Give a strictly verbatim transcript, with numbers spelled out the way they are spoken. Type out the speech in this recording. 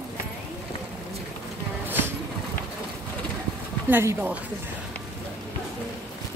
La vie bastard.